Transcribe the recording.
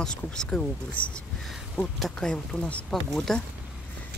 Московская область. Вот такая вот у нас погода.